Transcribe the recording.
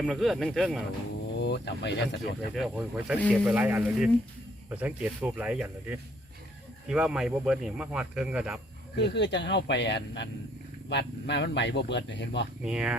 มแล้วคืออันนึงเทิงอ่ะ โอ้จำไว้แล้ว สังเกตไว้เด้อข่อยสังเกตไปหลายอันแล้วดิข่อยสังเกตทูบหลายอันแล้วดิที่ว่าไหม้บ่เบิดนี่มาฮอดเครื่องระดับ คือจังเฮาไปอันวัดมามันใหม่บ่เบิดเนี่ยเห็นบ่ เนี่ย